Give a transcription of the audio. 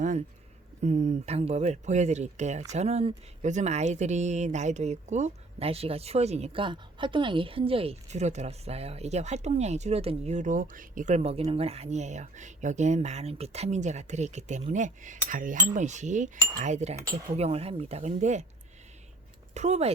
방법을 보여드릴게요. 저는 요즘 아이들이 나이도 있고 날씨가 추워지니까 활동량이 현저히 줄어들었어요. 이게 활동량이 줄어든 이유로 이걸 먹이는 건 아니에요. 여기엔 많은 비타민제가 들어있기 때문에 하루에 한 번씩 아이들한테 복용을 합니다. 근데